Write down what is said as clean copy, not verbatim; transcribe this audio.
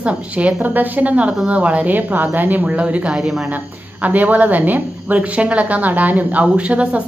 ക്ഷേത്ര ദർശനം നടത്തുന്നത് വളരെ പ്രാധാന്യമുള്ള ഒരു കാര്യമാണ്. അതേപോലെ തന്നെ വൃക്ഷങ്ങളൊക്കെ നടാനും ഔഷധ